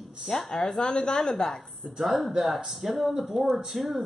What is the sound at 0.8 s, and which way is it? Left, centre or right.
Speech, left.